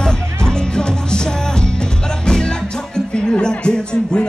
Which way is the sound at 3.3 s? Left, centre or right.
Left.